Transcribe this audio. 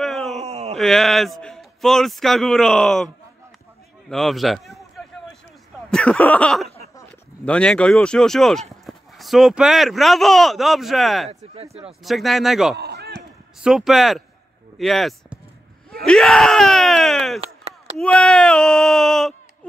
Jest! Polska górą! Dobrze. Do niego już, już, już! Super! Brawo! Dobrze! 3 na 1. Super! Jest! Jest! Łeo!